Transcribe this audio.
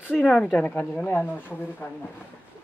ついなみたいな感じのね、ショベルカーになってます。